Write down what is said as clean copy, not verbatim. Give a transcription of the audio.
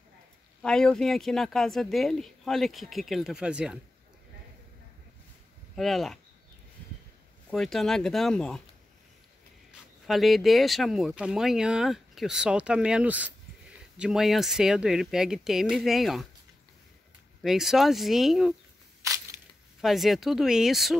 Aí eu vim aqui na casa dele, olha aqui o que que ele tá fazendo. Olha lá. Cortando a grama, ó. Falei, deixa, amor, pra amanhã, que o sol tá menos de manhã cedo. Ele pega e teme e vem, ó. Vem sozinho fazer tudo isso.